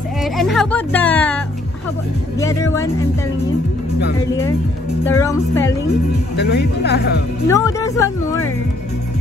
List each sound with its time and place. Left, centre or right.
0.2 s speech: centre
2.4 s speech: centre
5.0 s speech: centre
6.3 s speech: left
7.4 s speech: centre